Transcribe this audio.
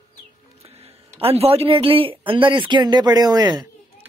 Unfortunately अंदर इसके अंडे पड़े हुए हैं।